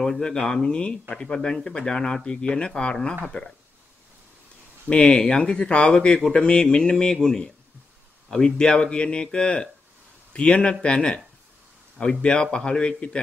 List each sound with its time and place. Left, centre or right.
0.0 s speech: centre
5.1 s speech: centre